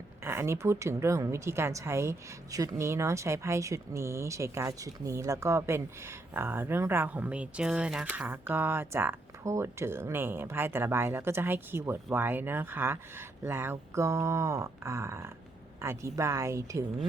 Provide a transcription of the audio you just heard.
อ่ะอันนี้พูดถึงเรื่องของวิธีการใช้ชุดนี้เนาะใช้ไพ่ชุดนี้ ใช้การ์ดชุดนี้ แล้วก็เป็นเรื่องราวของ major นะคะก็จะพูดถึงเนี่ยไพ่แต่ละใบแล้วก็จะให้keyword ไว้นะคะแล้วก็อธิบายถึง